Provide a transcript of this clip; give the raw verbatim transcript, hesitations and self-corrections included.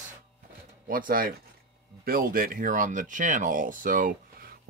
Once I build it here on the channel. So.